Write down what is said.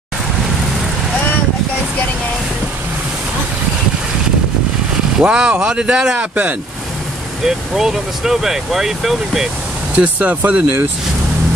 That guy's getting angry. Wow, how did that happen? It rolled on the snowbank. Why are you filming me? Just for the news.